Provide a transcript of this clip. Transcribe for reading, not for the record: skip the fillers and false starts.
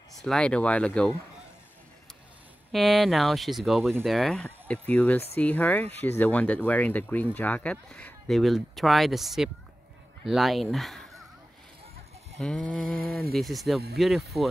Slide a while ago. And now she's going there. If you will see her, she's the one that wearing the green jacket. They will try the zip line. And this is the beautiful.